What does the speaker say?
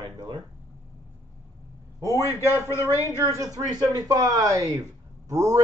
Miller. We've got for the Rangers at 375,